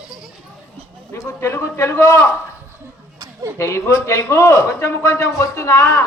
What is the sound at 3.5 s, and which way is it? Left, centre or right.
A man's voice, left.